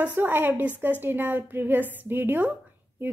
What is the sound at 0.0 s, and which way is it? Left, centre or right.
A woman's voice, right.